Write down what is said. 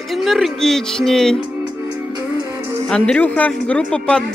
Энергичней. Андрюха, группа.